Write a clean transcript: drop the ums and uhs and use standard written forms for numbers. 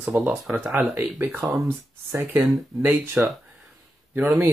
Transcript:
Of Allah subhanahu wa ta'ala. It becomes second nature. You know what I mean?